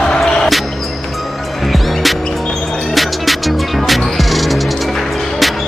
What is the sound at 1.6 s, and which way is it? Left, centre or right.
Music, centre.